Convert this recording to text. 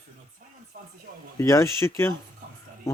Ящики.